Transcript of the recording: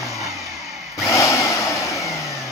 (no speech)